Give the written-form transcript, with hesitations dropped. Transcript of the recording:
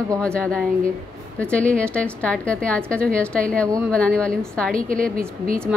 बहुत ज़्यादा आएंगे। तो चलिए hair style start करते हैं। आज का जो हेयर स्टाइल है वो मैं बनाने वाली हूँ साड़ी के लिए। बीच।